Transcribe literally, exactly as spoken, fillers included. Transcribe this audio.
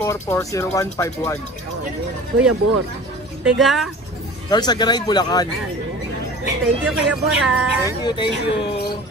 four four zero one five one. Kuya Bor. Tiga. Norzagaray, Bulacan. Thank you, Kuya Bor. Ah. Thank you, thank you.